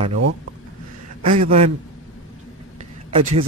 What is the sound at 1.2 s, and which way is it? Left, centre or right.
Speech, right.